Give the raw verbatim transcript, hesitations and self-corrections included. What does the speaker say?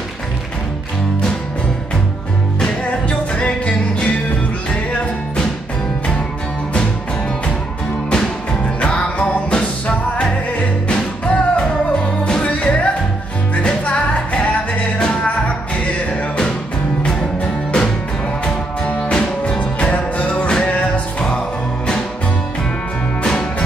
Let your thinking you live, and I'm on the side. Oh, yeah, that if I have it, I give. So let the rest follow.